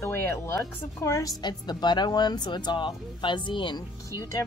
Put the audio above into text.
The way it looks, of course. It's the Butta one, so it's all fuzzy and cute.